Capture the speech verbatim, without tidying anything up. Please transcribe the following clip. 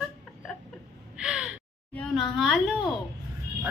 जाओ नहा लो।